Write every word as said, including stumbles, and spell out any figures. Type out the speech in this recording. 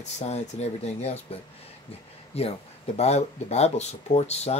science and everything else, but you know, the Bible, the Bible supports science.